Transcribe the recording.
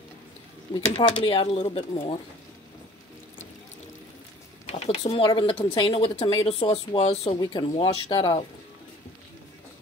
We can probably add a little bit more. I put some water in the container where the tomato sauce was so we can wash that out.